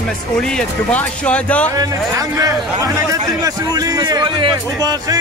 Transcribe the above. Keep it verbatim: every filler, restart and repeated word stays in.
مسؤولية دماء الشهداء. نتحمل، إحنا قد المسؤولية وباقي.